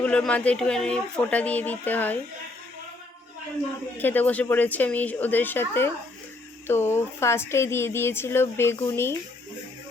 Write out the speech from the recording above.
এগুলোর মাঝে একটুখানি ফোঁটা দিয়ে দিতে হয়। খেতে বসে পড়েছি আমি ওদের সাথে। তো ফার্স্টেই দিয়ে দিয়েছিল বেগুনি।